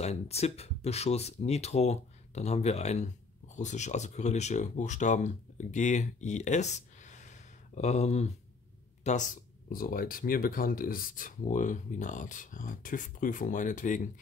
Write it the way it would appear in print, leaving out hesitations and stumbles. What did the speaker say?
Ein ZIP-Beschuss Nitro. Dann haben wir ein russisch, also kyrillische Buchstaben G, I, S. Das, soweit mir bekannt ist, wohl wie eine Art, ja, TÜV-Prüfung meinetwegen.